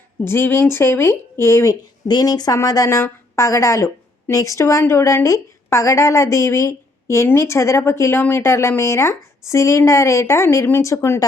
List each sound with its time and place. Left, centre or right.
0.3 s a woman's voice: left
2.0 s a woman's voice: left